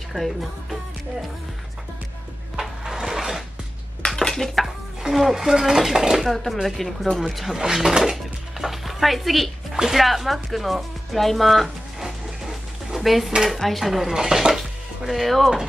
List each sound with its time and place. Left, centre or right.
0.1 s speech: centre
2.8 s a sound: centre
4.3 s dishes: centre
4.6 s stir: centre
5.3 s speech: centre
6.2 s speech: centre
12.0 s a sound: centre
13.5 s speech: centre
14.1 s speech: centre
14.6 s music: centre